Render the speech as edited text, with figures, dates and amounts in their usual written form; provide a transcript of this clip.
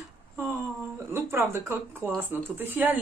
Ну, правда, как классно. Тут и фиолетовый.